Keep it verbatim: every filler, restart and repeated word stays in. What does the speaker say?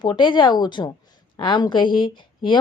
પોતે જ આવું છું. આમ કહી.